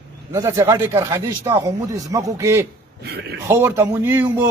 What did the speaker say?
نه داسې غټې کارخانې شته، خو مو د ځمکو کې ښه ورته مونی.